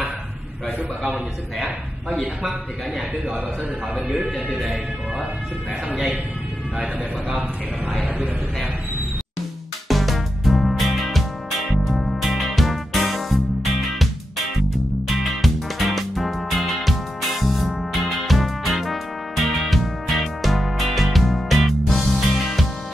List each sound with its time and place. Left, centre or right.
2.0 s speech: centre
6.8 s speech: right
9.8 s music: centre
15.0 s music: centre